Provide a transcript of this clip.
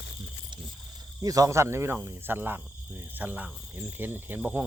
มีสองชั้นนี่พี่น้อง นี่ชั้นล่าง นี่ชั้นล่าง เห็นบ่ห่วง